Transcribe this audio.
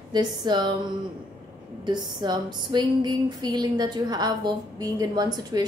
This swinging feeling that you have of being in one situation.